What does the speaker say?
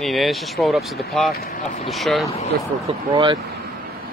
Inez just rolled up to the park after the show, go for a quick ride.